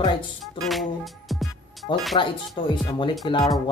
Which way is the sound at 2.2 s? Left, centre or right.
Centre.